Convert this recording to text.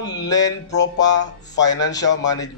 Learn proper financial management.